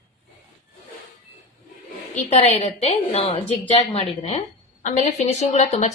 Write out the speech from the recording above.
ಈ ತರ ಇರುತ್ತೆ ಜಿಗ್ ಜಾಗ್ ಮಾಡಿದ್ರೆ. ಆಮೇಲೆ ಫಿನಿಶಿಂಗ್ ಕೂಡ ತುಂಬಾ.